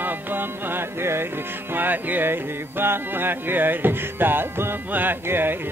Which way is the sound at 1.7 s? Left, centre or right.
Right.